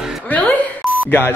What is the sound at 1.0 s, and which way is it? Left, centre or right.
Speech, left.